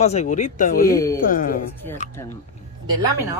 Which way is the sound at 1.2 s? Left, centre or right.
Left.